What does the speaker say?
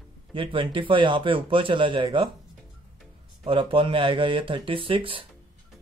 ये 25 यहाँ पे ऊपर चला जाएगा और अपॉन में आएगा ये 36।